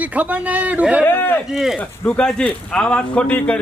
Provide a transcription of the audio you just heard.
ખબર નહીં ડુકાજી. ડુકાજી, આ વાત ખોટી કરી.